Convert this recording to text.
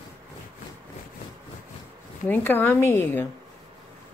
Vem cá, amiga.